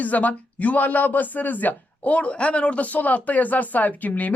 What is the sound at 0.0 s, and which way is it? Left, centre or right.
Speech, left.